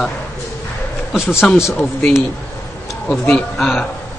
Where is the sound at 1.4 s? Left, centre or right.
Centre.